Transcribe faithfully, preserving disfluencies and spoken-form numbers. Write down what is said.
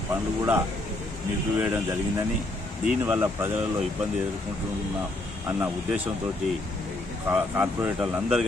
పనులు కూడా నిలిపివేయడం జరిగిందని, దీనివల్ల ప్రజలలో ఇబ్బంది ఎదుర్కొంటున్న అన్న ఉద్దేశంతో కార్పొరేటర్లు అందరూ.